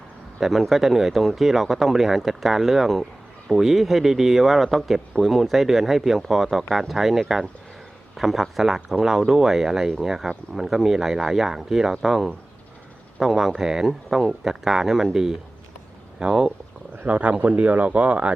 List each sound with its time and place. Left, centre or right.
0.3 s speech: centre
17.0 s speech: right